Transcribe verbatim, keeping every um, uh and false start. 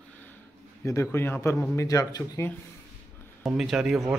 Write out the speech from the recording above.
ये देखो यहाँ पर मम्मी जाग चुकी हैं, मम्मी जा रही है वॉश।